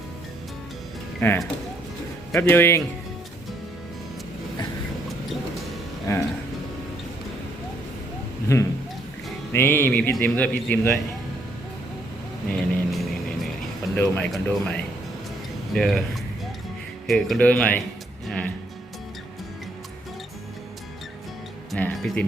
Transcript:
แป๊บเดียวเอง นี่มีพี่ติมด้วยพี่ติมด้วย นี่นี่นี่นี่นี่นี่คอนโดใหม่คอนโดใหม่ เด้อ คือคอนโดใหม่ น่ะพี่ติม